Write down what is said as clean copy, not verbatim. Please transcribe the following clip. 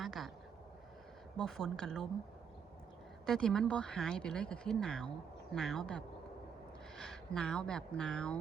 กะบ่ฝนกะลม แต่ที่มันบ่หายไปเลยก็คือหนาว หนาวแบบ หนาวแบบหนาว